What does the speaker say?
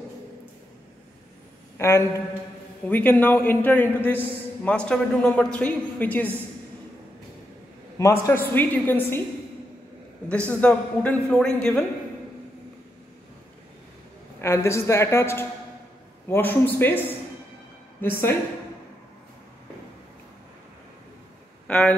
And we can now enter into this master bedroom number 3, which is master suite. You can see this is the wooden flooring given, and this is the attached washroom space this side. And